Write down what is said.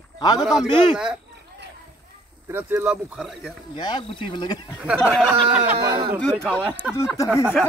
हाँ तो तुम भी। तेरा चेला भूखा रह गया। यार कुछ ही लगे। जूता।